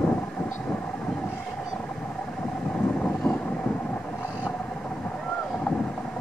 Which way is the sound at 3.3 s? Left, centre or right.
Centre.